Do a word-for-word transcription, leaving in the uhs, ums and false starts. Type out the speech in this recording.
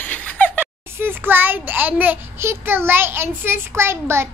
Subscribe and hit the like and subscribe button.